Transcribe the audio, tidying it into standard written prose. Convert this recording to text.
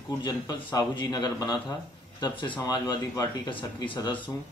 चित्रकूट जनपद साहूजी नगर बना था, तब से समाजवादी पार्टी का सक्रिय सदस्य हूँ।